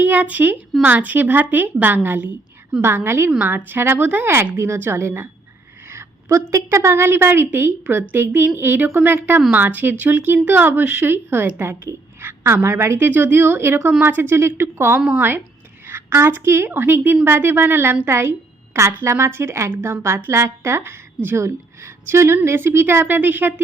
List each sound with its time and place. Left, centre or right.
0.0 s speech: right
2.8 s a woman's voice: right
12.2 s a sound: right
12.6 s a woman's voice: right
13.1 s a woman's voice: right